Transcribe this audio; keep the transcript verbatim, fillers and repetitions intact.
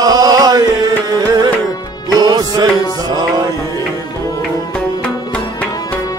Gosai.